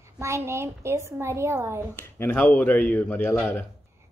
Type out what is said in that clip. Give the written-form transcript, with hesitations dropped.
My name is Maria Lara. And how old are you, Maria Lara?